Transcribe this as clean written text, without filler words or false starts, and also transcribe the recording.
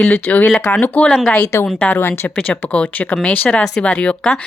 వీళ్ళకి అనుకూలంగా అయితే ఉంటారు అని చెప్పి చెప్పుకోవచ్చు. ఇక మేషరాశి వారి యొక్క